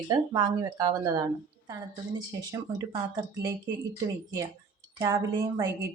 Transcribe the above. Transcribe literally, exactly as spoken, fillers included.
വാങ്ങി വെക്കാവുന്നതാണ്. തണുത്തതിന് ശേഷം ഒരു പാത്രത്തിലേക്ക് ഇട്ട് വയ്ക്കുക. രാവിലെയും വൈകിട്ടും.